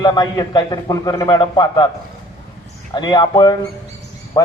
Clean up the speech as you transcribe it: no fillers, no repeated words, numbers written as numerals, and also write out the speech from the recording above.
नाही येत, काहीतरी कुलकर्णी मॅडम पाहतात आणि आपण.